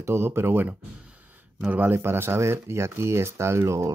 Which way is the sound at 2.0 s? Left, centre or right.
Right.